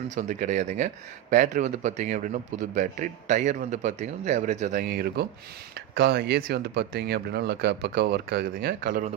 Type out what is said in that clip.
வந்து கிடையாதுங்க. பேட்ரி வந்து பார்த்தீங்க அப்படின்னா புது பேட்ரி. டயர் வந்து பார்த்தீங்கன்னா கொஞ்சம் ஆவரேஜாக தாங்க இருக்கும். ஏசி வந்து பார்த்தீங்க அப்படின்னா நல்லா பக்காவாக ஒர்க் ஆகுதுங்க. கலர் வந்து.